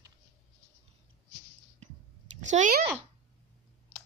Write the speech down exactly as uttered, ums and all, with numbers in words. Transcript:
So yeah.